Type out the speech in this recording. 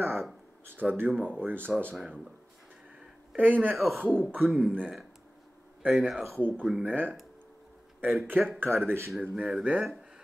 Stadyuma, oyun sahasına yakında. Eyne ahukunne? Eyne ahukunne? Erkek kardeşiniz nerede?